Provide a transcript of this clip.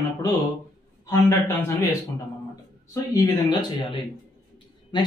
అన్నప్పుడు 100 టన్స్ అని వేసుకుంటాం అనమాట. సో ఈ విధంగా చేయాలి. నెక్స్ట్.